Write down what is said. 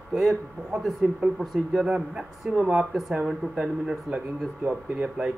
तो एक बहुत ही सिंपल प्रोसीजर है, मैक्सिमम आपके 7 to 10 minutes लगेंगे इस जॉब के लिए अप्लाई।